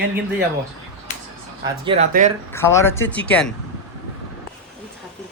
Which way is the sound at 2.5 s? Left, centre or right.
Centre.